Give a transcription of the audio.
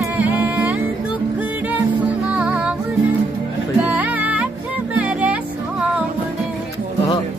दुखड़े सुनावने, बैठ मेरे सामने।